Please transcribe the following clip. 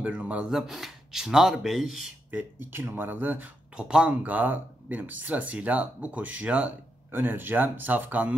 11 numaralı Çınar Bey ve 2 numaralı Topanga benim sırasıyla bu koşuya önereceğim safkanlar.